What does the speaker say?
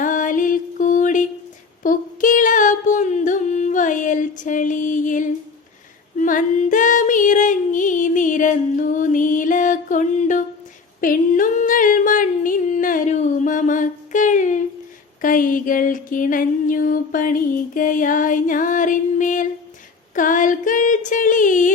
ചാലിൽ കൂടി പൊക്കിള പൊന്തും വയൽ ചളിയിൽ മന്ദമിറങ്ങി നിരന്നു നീല കൊണ്ടു പെണ്ണുങ്ങൾ മണ്ണിന്നരുമ മക്കൾ. കൈകൾ കിണഞ്ഞു പണികയായി ഞാറിന്മേൽ കാൽകൾ ചളിയിൽ.